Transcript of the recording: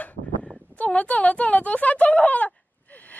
中了，中了，中了，总算中货了。